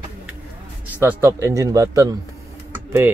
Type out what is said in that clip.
Start stop engine button P.